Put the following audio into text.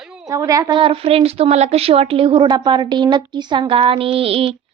जाऊ दे आता. तर फ्रेंड्स, तुम्हाला कशी वाटली हुरडा पार्टी नक्की सांगा आणि.